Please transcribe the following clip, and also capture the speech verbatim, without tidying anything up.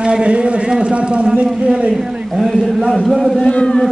De hele snelle start van Nick Geerling. En dan is het Lars Lubbe denk ik.